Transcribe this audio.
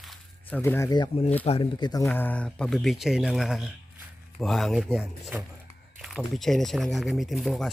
So ginagayak muna ni parang Vic itong pagbibitsay ng buhangin yan. So pagbitsay na silang gagamitin bukas.